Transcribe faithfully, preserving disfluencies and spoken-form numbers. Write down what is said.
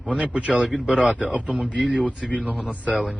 Вони почали відбирати автомобілі у цивільного населення.